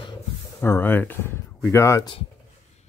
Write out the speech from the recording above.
All right, we got